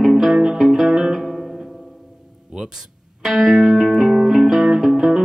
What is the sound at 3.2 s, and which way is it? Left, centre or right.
Music, centre.